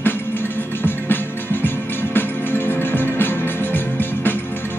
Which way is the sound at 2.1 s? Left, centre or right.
Left.